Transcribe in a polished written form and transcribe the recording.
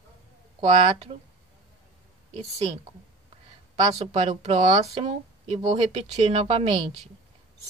4 e 5. Passo para o próximo e vou repetir novamente.